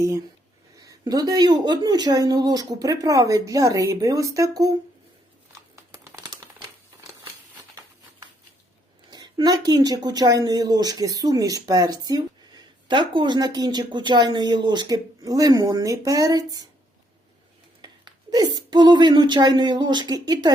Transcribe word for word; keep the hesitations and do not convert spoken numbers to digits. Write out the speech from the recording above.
Додаю одну чайну ложку приправи для риби, ось таку. На кінчику чайної ложки суміш перців. Також на кінчику чайної ложки лимонний перець. Десь половину чайної ложки.